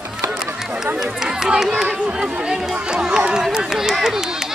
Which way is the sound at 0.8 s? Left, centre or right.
Centre.